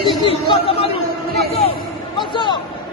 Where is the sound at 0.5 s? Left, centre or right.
Centre.